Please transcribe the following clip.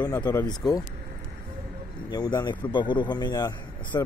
Na torowisku. Nieudanych próbach uruchomienia.